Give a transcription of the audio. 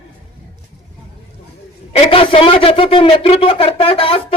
एका समाजाचं ते नेतृत्व करतायत आज.